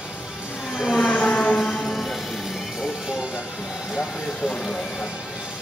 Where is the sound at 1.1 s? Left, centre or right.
Left.